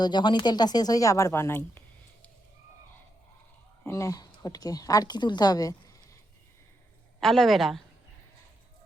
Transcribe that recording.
যখনই তেলটা শেষ হয়ে যায় আবার বানাই। এনে ফটকে আর কি তুলতে হবে? Aloe vera.